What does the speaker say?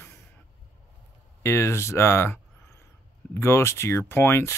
is goes to your points.